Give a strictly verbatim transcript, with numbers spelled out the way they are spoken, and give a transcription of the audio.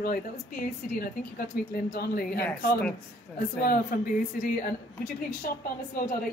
That was B A C D, and I think you got to meet Lynn Donnelly yes, and Colin that's, that's as well from B A C D. And would you please shop Ballinasloe dot I